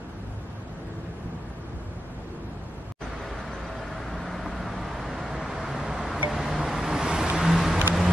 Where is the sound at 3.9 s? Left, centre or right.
Centre.